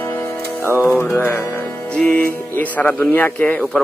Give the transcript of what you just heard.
और जी ये सारा दुनिया के ऊपर।